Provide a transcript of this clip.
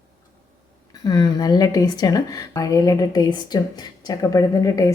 നല്ല ടേസ്റ്റാണ്. വാഴയിലയുടെ ടേസ്റ്റും ചക്കപ്പഴത്തിന്റെ ടേസ്റ്റും.